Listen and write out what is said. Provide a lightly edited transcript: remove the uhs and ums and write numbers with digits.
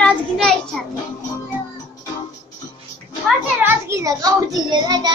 რაც გინდა ის ჩართე. ჩართე რაც გინდა, გაუთიშე და.